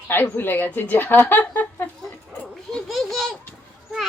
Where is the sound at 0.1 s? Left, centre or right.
Left.